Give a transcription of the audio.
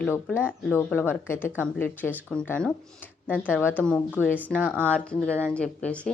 లోపల లోపల వర్క్ అయితే కంప్లీట్ చేసుకుంటాను. దాని తర్వాత ముగ్గు వేసిన ఆరుతుంది కదా అని చెప్పేసి.